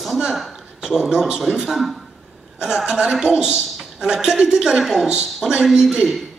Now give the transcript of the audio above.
Standard, soit un homme, soit une femme. À la réponse, à la qualité de la réponse, on a une idée.